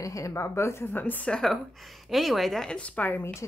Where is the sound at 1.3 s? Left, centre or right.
Centre.